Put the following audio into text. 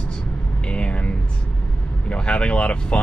And, you know, having a lot of fun.